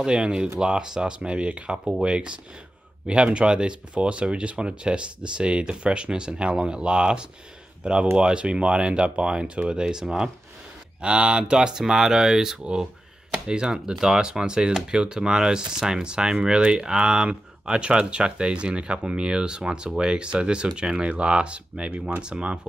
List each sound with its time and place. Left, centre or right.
0.0 s speech: right
11.7 s speech: centre